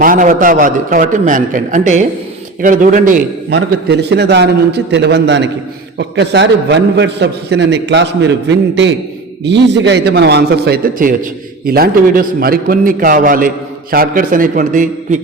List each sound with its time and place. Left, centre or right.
0.0 s a man's voice: right
3.5 s a man's voice: right